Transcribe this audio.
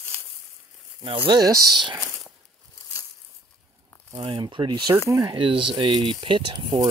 Now this, I am pretty certain, is a pit for